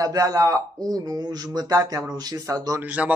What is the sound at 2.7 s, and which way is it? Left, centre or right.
Speech, right.